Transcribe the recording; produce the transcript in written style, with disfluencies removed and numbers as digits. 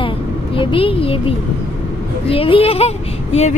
ये भी, ये भी, ये भी है, ये भी।